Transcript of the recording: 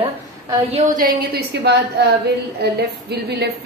ये हो जाएंगे तो इसके बाद will be left.